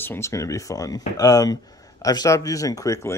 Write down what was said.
This one's gonna be fun. I've stopped using Quicklink.